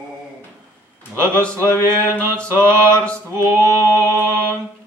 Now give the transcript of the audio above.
Благословено Царство.